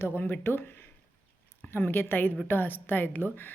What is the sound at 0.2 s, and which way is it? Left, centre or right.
Speech, left.